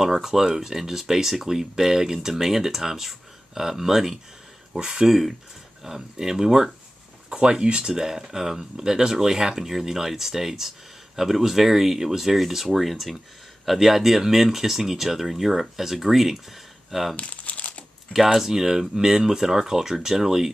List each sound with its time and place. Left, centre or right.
0.0 s speech: centre
4.7 s speech: right
5.9 s speech: centre
7.2 s speech: right; by 16.3 s centre
17.2 s crumpling: left
18.1 s speech: centre